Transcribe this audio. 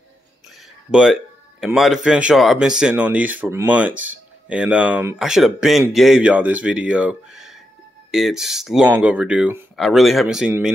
But in my defense, y'all, I've been sitting on these for months. And I should have been gave y'all this video. It's long overdue. I really haven't seen many.